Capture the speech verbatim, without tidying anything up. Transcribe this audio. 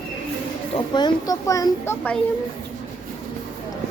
Топаємо, топаємо, топаємо.